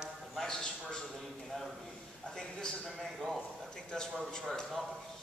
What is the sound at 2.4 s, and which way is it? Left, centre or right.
Speech, centre.